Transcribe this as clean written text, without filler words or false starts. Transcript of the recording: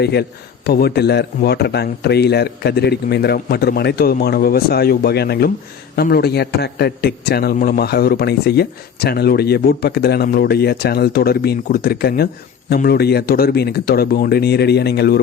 Power tiller, water tank, trailer, கதிரடிக்கும் இயந்திரம் மற்றும் அனைத்து விதமான விவசாய உபகரணங்களும் நம்மளுடைய tractor tech channel மூலமாக விற்பனை செய்ய சேனலுடைய போர்ட் பக்கத்தில் நம்மளுடைய சேனல் தொடர்பு எண் கொடுத்துருக்காங்க. நம்மளுடைய தொடர்பு எண்ணுக்கு தொடர்பு கொண்டு நேரடியாக நீங்கள்.